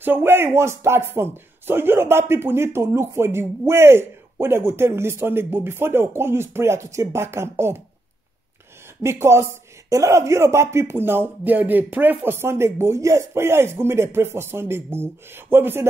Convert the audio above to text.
So where he won't start from? So Yoruba people need to look for the way where they go take release Sunday Igboho before they will come use prayer to take back am up. Because a lot of Yoruba people now, they pray for Sunday Igboho. Yes, prayer is good, they pray for Sunday Igboho. When we say.